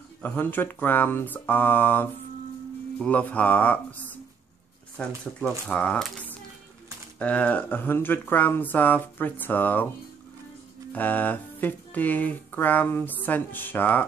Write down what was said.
100 grams of Love Hearts, scented Love Hearts, 100 grams of Brittle, 50 grams Scent Shot.